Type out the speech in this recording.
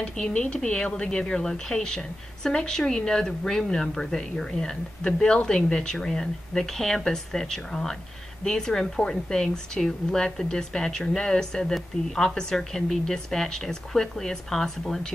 You need to be able to give your location. So make sure you know the room number that you're in, the building that you're in, the campus that you're on. These are important things to let the dispatcher know so that the officer can be dispatched as quickly as possible and to